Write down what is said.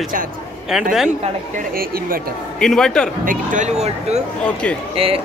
Charge. And then connected a inverter. Inverter. Like 12 volt to okay. A.